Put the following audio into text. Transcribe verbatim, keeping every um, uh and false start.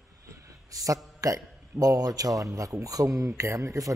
Sắc cạnh bo tròn và cũng không kém những cái phần.